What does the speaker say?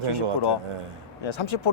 된 것 70%. 같아요. 예. 예, 30%